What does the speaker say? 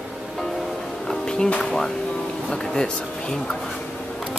A pink one. Look at this, a pink one.